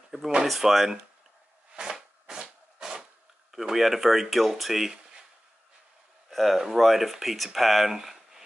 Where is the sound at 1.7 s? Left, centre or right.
Centre.